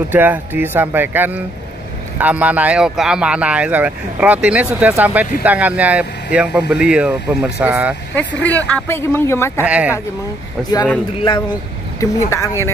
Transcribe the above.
Sudah disampaikan amanah, oh ke amanah sampai. Rotinya sudah sampai di tangannya yang pembeli ya, pemirsa. Wis real apik iki meng yo, Mas, tak buka iki meng. Ya Wis real. Alhamdulillah wong demi tak ngene.